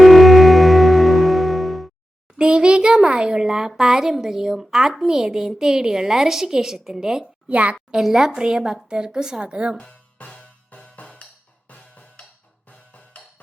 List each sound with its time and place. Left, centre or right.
0.0 s music: centre
2.4 s a child's voice: centre
7.4 s a woman's voice: right
7.9 s a woman's voice: centre
9.7 s music: left